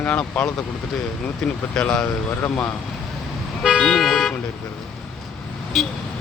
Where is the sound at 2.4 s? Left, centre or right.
Left.